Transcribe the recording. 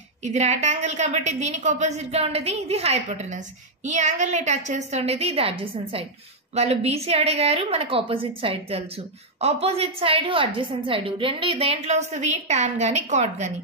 ఇది right angle కాబట్టి దీనికి ఆపోజిట్గా ఉండేది ఇది హైపోటనస్. ఈ యాంగిల్ని టచ్ చేస్తుండేది ఇది అడ్జసెంట్ సైడ్. వాళ్ళు బీసీ అడిగారు, మనకు ఆపోజిట్ సైడ్ తెలుసు. Opposite side adjacent side రెండు దేంట్లో వస్తుంది? టాన్ కానీ కాట్ కానీ.